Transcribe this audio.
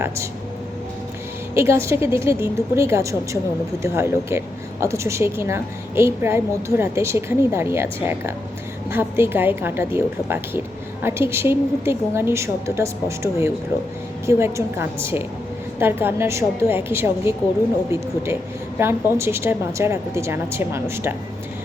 গাছ। এই গাছটাকে দেখলে দিন দুপুরেই গা ছমছমে অনুভূতি হয় লোকের, অথচ সে কিনা এই প্রায় মধ্যরাতে সেখানেই দাঁড়িয়ে আছে একা। ভাবতেই গায়ে কাঁটা দিয়ে উঠল পাখির। আর ঠিক সেই মুহূর্তে গোঙানির শব্দটা স্পষ্ট হয়ে উঠল। কেউ একজন কাঁদছে। তার কান্নার শব্দ একই সঙ্গে করুণ ও বিদঘুটে। প্রাণপণ চেষ্টায় বাঁচার আকুতি জানাচ্ছে মানুষটা।